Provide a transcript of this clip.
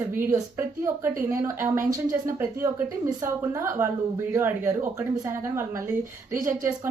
Videos ప్రతి ఒక్కటి నేను మెన్షన్ చేసిన ప్రతి ఒక్కటి మిస్ అవ్వకుండా వాళ్ళు వీడియో అడిగారు. ఒక్కటి మిస్ అయినా కానీ వాళ్ళు మళ్ళీ రీచెక్ చేసుకొని.